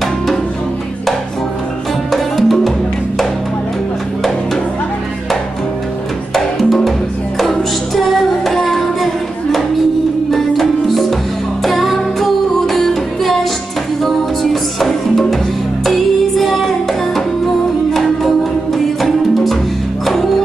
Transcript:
Quand je te regardais, mamie, ma douce, ta peau de pêche, tes grands yeux ciel, disait à mon amant des routes.